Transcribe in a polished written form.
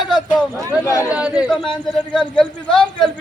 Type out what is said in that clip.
నాయకత్వం. సునీత మహేందర్ రెడ్డి గారిని గెలిపిద్దాం.